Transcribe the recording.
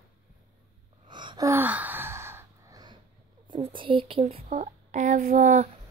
It's taking forever.